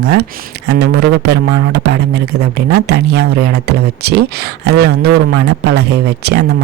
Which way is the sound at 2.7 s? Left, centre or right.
Right.